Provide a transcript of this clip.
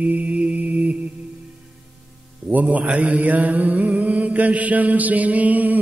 ومحيا كالشمس من.